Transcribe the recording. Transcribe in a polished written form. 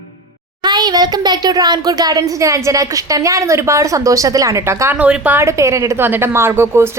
Hi, welcome back to Travancore Gardens. ഞാൻ അഞ്ജന കൃഷ്ണൻ. ഞാനിന്ന് ഒരുപാട് സന്തോഷത്തിലാണ് കേട്ടോ. കാരണം ഒരുപാട് പേര് എന്റെ അടുത്ത് വന്നിട്ട് മാർഗോ കോസ്റ്റ്.